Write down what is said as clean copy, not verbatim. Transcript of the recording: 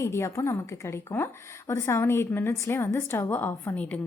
இடியாப்பம் நமக்கு கிடைக்கும். ஒரு 7-8 மினிட்ஸ்லேயே வந்து ஸ்டவ்வை ஆஃப் பண்ணிவிடுங்க.